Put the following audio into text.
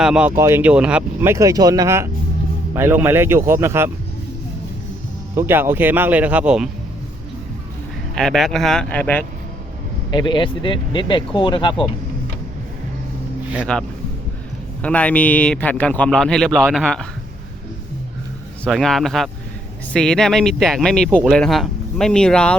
มอกยังอยู่นะครับ ไม่เคยชนนะฮะ หมายลงหมายเลขอยู่ครบนะครับ ทุกอย่างโอเคมากเลยนะครับผม Airbag นะฮะ Airbag ABS ดิสเบรกคู่นะครับผม นี่ครับ ข้างในมีแผ่นกันความร้อนให้เรียบร้อยนะฮะ สวยงามนะครับ สีเนี่ยไม่มีแตกไม่มีผุเลยนะฮะ ไม่มีร้าว